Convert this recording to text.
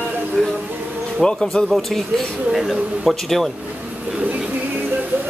Welcome to the boutique. Hello. What you doing?